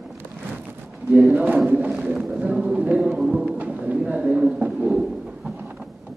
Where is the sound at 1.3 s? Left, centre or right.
Right.